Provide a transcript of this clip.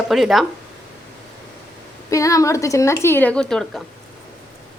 പൊടി ഇടാം. പിന്നെ നമ്മൾ എടുത്ത് വെച്ചിരുന്ന ചീരകം ഇട്ട് കൊടുക്കാം.